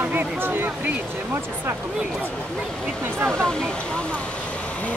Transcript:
Vidit će, priće, moće svako prići. Bitno je samo da priđe.